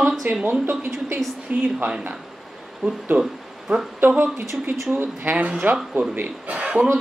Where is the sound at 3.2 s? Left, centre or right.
Centre.